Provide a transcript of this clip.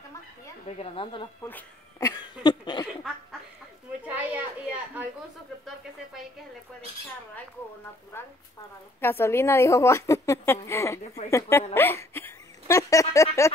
Desgranando las pulgas. Muchacha, y a algún suscriptor que sepa ahí que se le puede echar algo natural para los... Gasolina, dijo Juan. Después hay que poner la...